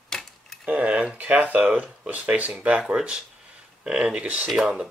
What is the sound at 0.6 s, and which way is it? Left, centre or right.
Speech, right.